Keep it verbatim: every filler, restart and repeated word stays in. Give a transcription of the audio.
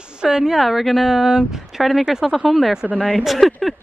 And yeah, we're gonna try to make ourselves a home there for the night.